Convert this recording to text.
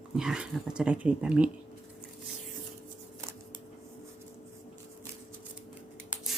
นี่ค่ะเราก็จะได้กลีบแบบนี้